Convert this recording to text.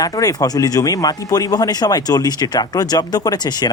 নাটোরে ফসলি জমি মাটি পরিবহনের সময় 40টি ট্রাক্টর জব্দ করেছে সেনা।